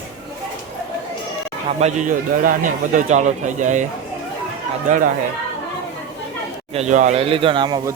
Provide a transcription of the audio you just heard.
આ બાજુ જો દડા ને બધો ચાલુ થઈ જાય. આ દડા છે કે જો આ લઈ લીધો ને આમાં બધું.